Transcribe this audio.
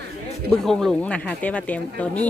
บึงโขงหลงนะคะ แต่ว่าแต่ตอนนี้